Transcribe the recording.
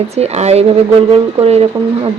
আর এইভাবে গোল গোল করে এরকম।